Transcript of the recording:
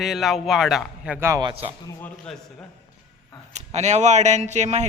वाडा ह्या गावाचा. वर जायचं का? आणि या वाड्यांचे माहिती.